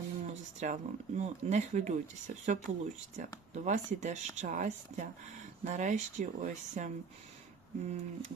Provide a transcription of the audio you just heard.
Воно застряло. Ну, не хвилюйтеся, все вийде. До вас йде щастя. Нарешті ось.